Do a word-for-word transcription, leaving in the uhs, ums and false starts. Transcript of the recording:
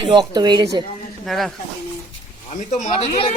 রক্ত বেরিয়েছে। দাঁড়া। আমি তো মাঠে চলে।